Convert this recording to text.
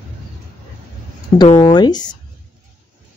2.